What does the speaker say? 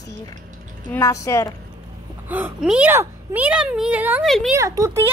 Nacer. ¡Mira! Mira, Miguel Ángel, mira, tu tía.